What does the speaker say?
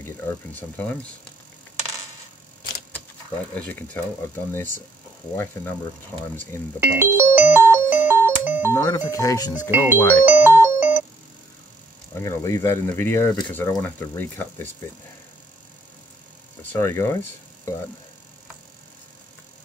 Get open sometimes. But as you can tell, I've done this quite a number of times in the past. Notifications, go away. I'm going to leave that in the video because I don't want to have to recut this bit. So sorry guys, but